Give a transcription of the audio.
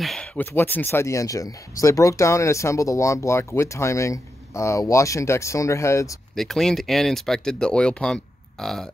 With what's inside the engine. So they broke down and assembled the long block with timing, wash and deck cylinder heads. They cleaned and inspected the oil pump.